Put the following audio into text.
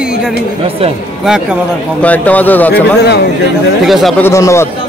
কয়েকটা বাজার যাচ্ছে না? ঠিক আছে, আপনাকে ধন্যবাদ।